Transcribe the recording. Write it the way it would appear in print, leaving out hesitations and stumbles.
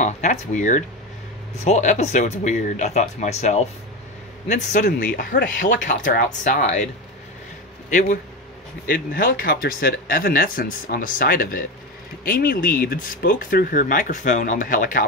That's weird. This whole episode's weird, I thought to myself. And then suddenly, I heard a helicopter outside. The helicopter said Evanescence on the side of it. Amy Lee then spoke through her microphone on the helicopter.